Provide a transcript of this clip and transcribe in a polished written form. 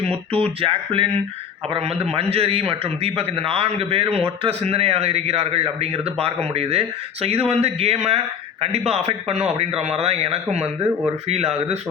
முத்து, Jacqueline, அப்புறம் வந்து மஞ்சரி மற்றும் தீபக், இந்த 4 பேரும் ஒற்ற சிந்தனையாக இருக்கிறார்கள் அப்படிங்கிறது பார்க்க முடியுது. ஸோ இது வந்து கேமை கண்டிப்பாக அஃபெக்ட் பண்ணும் அப்படின்ற மாதிரி தான் எனக்கும் வந்து ஒரு ஃபீல் ஆகுது. ஸோ